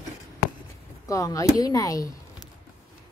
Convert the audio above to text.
Còn ở dưới này.